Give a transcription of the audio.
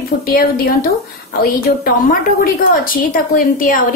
ଫୁଟିବାକୁ ଦିଅନ୍ତୁ। ଆଉ ଏଇ ଯୋଉ ଟମାଟୋ ଗୁଡ଼ିକ ଅଛି, ତାକୁ ଏମିତି ଆହୁରି।